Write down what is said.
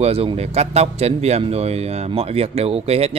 Vừa dùng để cắt tóc, chấn viền rồi mọi việc đều ok hết nhá.